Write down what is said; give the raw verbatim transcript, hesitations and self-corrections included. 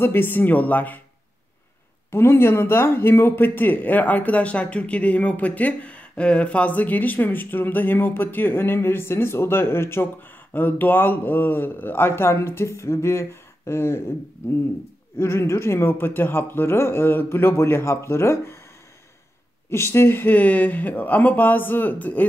Besin yollar. Bunun yanında homeopati, arkadaşlar Türkiye'de homeopati fazla gelişmemiş durumda. Homeopatiye önem verirseniz o da çok doğal alternatif bir üründür. Homeopati hapları, globuli hapları. İşte ama bazı